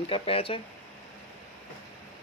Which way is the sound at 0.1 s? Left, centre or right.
Centre.